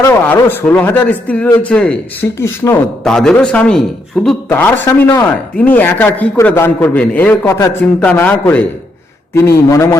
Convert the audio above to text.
আরো 16,000 স্ত্রী রয়েছে, শ্রীকৃষ্ণ তাদেরও স্বামী, শুধু তার স্বামী নয়। তিনি একা কি করে দান করবেন এ কথা চিন্তা না করে তিনি মনে মনে